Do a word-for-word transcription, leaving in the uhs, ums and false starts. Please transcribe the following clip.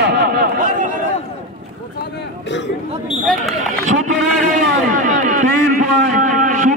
Super तीन point.